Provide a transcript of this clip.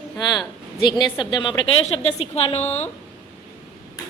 હા, જિજ્ઞેશ શબ્દમાં આપણે કયો શબ્દ શીખવાનો?